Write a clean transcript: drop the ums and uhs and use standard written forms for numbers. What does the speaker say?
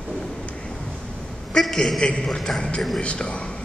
Perché è importante questo?